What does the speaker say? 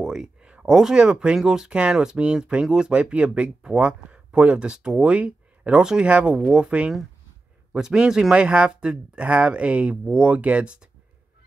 Also, we have a Pringles can, which means Pringles might be a big part of the story. And also, we have a war thing, which means we might have to have a war against.